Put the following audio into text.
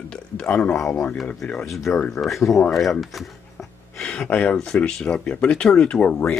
I don't know how long the other video is. It's very, very long. I haven't finished it up yet, but it turned into a rant.